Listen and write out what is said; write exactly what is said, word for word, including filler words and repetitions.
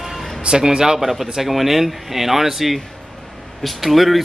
Second one's out, but I put the second one in, and honestly, it's literally